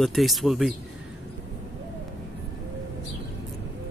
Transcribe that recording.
The taste will be.